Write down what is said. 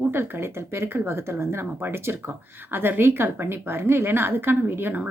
கூட்டல் கழித்தல் பெருக்கல் வகுத்தல் வந்து நம்ம படிச்சிருக்கோம். அதை ரீகால் பண்ணி பாருங்கள். இல்லைன்னா அதுக்கான வீடியோ நம்மளோட.